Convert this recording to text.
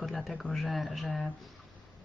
Dlatego, że